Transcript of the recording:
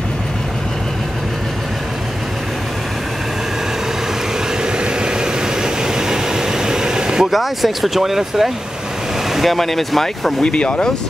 Well guys, thanks for joining us today. Again, my name is Mike from WeeBee Autos.